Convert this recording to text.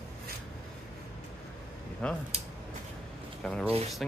Yeah. Kind of roll this thing.